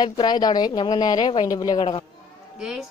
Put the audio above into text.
അഭിപ്രായം ഇതാണ്. നമുക്ക് നേരെ വൈൻഡപ്പിലേക്ക് കിടക്കാം. ഗൈസ്.